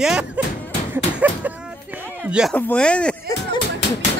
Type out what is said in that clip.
Ya. Ya puede.